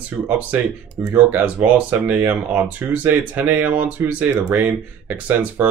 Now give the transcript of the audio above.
To upstate New York as well, 7 a.m. on Tuesday, 10 a.m. on Tuesday. The rain extends further.